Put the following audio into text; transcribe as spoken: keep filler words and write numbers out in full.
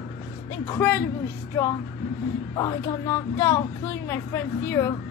Incredibly strong. Oh, I got knocked out, including my friend Zero.